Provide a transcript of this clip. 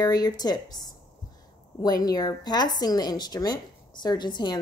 Your tips. When you're passing the instrument, surgeon's hands.